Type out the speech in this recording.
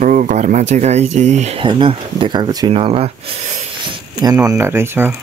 हाम्रो घरमा चाहिँ गाई चाहिँ हैन देखाएको छुइनँ होला, यहाँ अन्डा रहेछ।